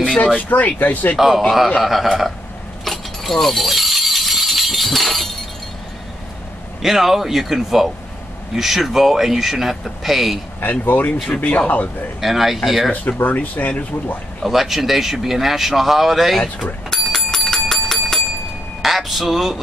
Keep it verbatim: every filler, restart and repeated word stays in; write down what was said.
Said Mean like straight. I said crooked. Yeah. Oh, Oh boy. You know, you can vote. You should vote, and you shouldn't have to pay. And voting should be a vote. holiday. And I hear As Mister Bernie Sanders would like. Election Day should be a national holiday. That's correct. Absolutely.